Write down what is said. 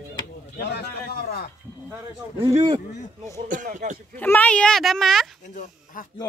मायो आदा मा?